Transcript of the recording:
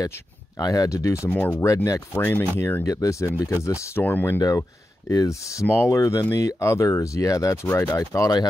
I had to do some more redneck framing here and get this in because this storm window is smaller than the others. Yeah, that's right. I thought I had